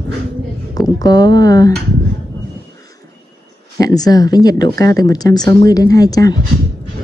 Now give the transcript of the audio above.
Cũng có hẹn giờ với nhiệt độ cao từ 160 đến 200.